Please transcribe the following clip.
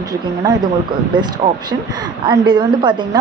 இருக்கீங்கன்னா இது உங்களுக்கு best option. And இது வந்து பார்த்திங்கன்னா.